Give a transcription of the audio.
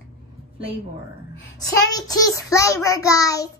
Flavor. Cherry cheese flavor, guys.